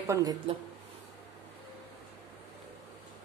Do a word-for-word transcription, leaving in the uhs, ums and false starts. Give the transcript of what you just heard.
पण घेतलं.